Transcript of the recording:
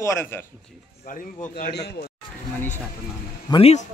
और हैं सर। गाड़ी में बहुत। मनीष नाम है। मनीष?